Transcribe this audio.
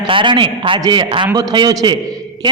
કારણે આજે આંબો થયો છે.